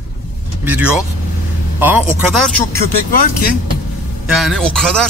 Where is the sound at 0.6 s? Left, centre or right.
Centre.